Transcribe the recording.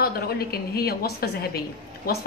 أقدر أقول لك ان هي وصفه ذهبية، وصفه.